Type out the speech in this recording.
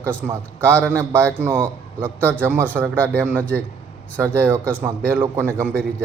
અકસ્માત. કાર અને બાઇકનો લખતર ઝમર સરકડા ડેમ નજીક સર્જાયો અકસ્માત, બે લોકોને ગંભીર ઇજા.